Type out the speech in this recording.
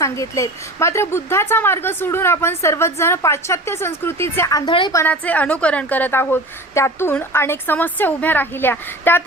सांगितले. मात्र बुद्धाचा मार्ग सोडून आपण सर्वच जण पाश्चात्य संस्कृतीचे आंधळेपणाचे अनुकरण करत आहोत. त्यातून अनेक समस्या उभ्या राहिल्या. त्यात.